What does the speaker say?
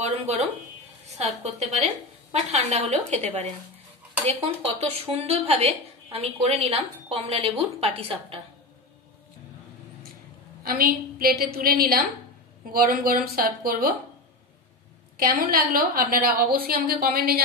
গরম গরম সার্ভ করতে পারেন বা ঠান্ডা হলেও খেতে পারেন। দেখুন কত সুন্দরভাবে আমি করে নিলাম কমলা লেবুর পাটিসাপটা। আমি প্লেটে তুলে নিলাম, গরম গরম সার্ভ করব। কেমন লাগলো আপনারা অবশ্যই আমাকে কমেন্টে।